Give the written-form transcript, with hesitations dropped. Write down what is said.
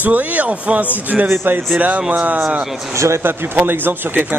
Sourire, enfin, si tu n'avais pas été là, moi, j'aurais pas pu prendre exemple sur quelqu'un.